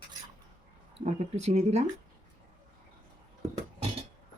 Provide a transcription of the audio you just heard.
অল্প একটু চিনি দিলাম।